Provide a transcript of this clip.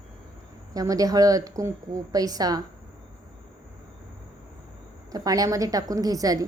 यामध्ये हळद, कुंकू, पैसा त्या पाण्यामध्ये टाकून घ्यायचा आधी.